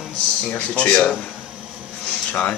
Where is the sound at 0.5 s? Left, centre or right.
Left.